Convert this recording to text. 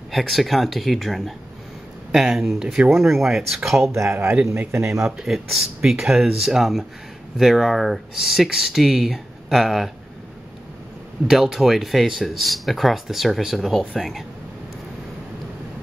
Hexecontahedron. And if you're wondering why it's called that, I didn't make the name up. It's because there are 60 deltoid faces across the surface of the whole thing.